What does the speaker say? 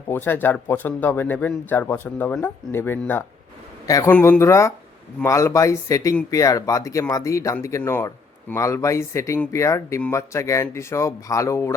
পৌঁছায়। যার পছন্দ হবে নেবেন, যার পছন্দ হবে না নেবেন না। এখন বন্ধুরা মালবাই সেটিং পেয়ার, বাদিকে মাদি ডান দিকে নর। মালবাই সেটিং পেয়ার, ডিম বাচ্চা গ্যারান্টি সহ ভালো।